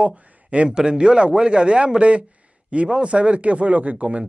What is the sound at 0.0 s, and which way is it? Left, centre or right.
Speech, right.